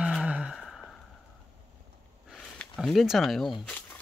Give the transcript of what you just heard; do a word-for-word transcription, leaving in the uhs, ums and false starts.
안 괜찮아요.